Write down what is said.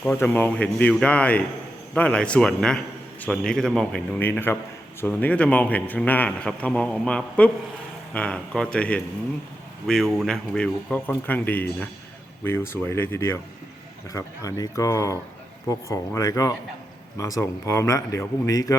ก็จะมองเห็นวิวได้หลายส่วนนะ ส่วนนี้ก็จะมองเห็นตรงนี้นะครับ ส่วนตรงนี้ก็จะมองเห็นข้างหน้านะครับ ถ้ามองออกมาปุ๊บ ก็จะเห็นวิวนะวิวก็ค่อนข้างดีนะ วิวสวยเลยทีเดียว นะครับ อันนี้ก็พวกของอะไรก็ มาส่งพร้อมแล้ว เดี๋ยวพรุ่งนี้ก็